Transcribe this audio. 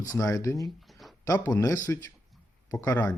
Знайдені та понесуть покарання.